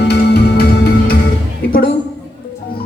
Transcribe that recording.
ఇప్పుడు.